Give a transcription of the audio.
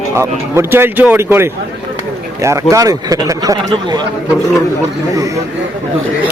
പിടിച്ചു വലിച്ചു ഓടിക്കോളി, ഇറക്കാണ്.